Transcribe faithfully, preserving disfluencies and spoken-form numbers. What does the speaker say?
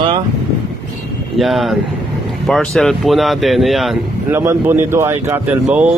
Yan. Parcel po natin. Ayan. Laman po nito ay cattle bone.